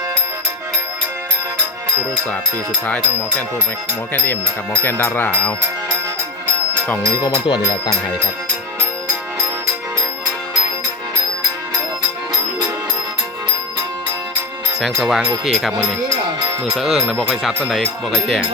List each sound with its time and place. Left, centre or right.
2.8 s music: left
4.8 s a sound: left
7.2 s speech: left
14.8 s speech: centre
16.7 s speech: centre